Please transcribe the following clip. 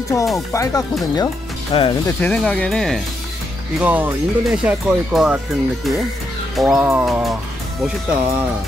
엄청 빨갛거든요. 네, 근데 제 생각에는 이거 인도네시아 거일 것 같은 느낌. 와, 멋있다.